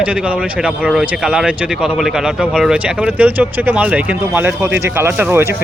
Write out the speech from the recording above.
যদি কথা বলি সেটা ভালো রয়েছে। কালারের যদি কথা বলি কালারটাও ভালো রয়েছে। একেবারে তেল চকচকে মাল নেই, কিন্তু মালের প্রতি যে কালারটা রয়েছে।